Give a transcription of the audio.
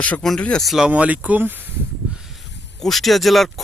দর্শক মণ্ডলী, আসসালামু আলাইকুম। কুষ্টিয়া জেলার